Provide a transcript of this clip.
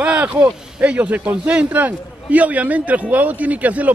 Abajo, ellos se concentran y obviamente el jugador tiene que hacer lo